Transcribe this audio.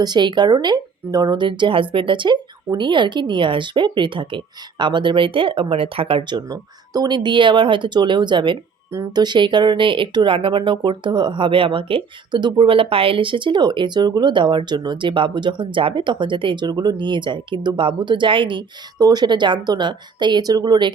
তো সেই কারণে ননদের যে হাজব্যান্ড আছে উনি আর কি নিয়ে আসবে পৃথাকে আমাদের বাড়িতে মানে থাকার জন্য। তো উনি দিয়ে আবার হয়তো চলেও যাবেন। তো সেই কারণে একটু রান্নাবান্নাও করতে হবে আমাকে। তো দুপুরবেলা পায়েল এসেছিলো এঁচোড়গুলো দেওয়ার জন্য, যে বাবু যখন যাবে তখন যাতে এঁচোড়গুলো নিয়ে যায়, কিন্তু বাবু তো যায়নি, তো ও সেটা জানতো না, তাই এঁচোড়গুলো রেখে।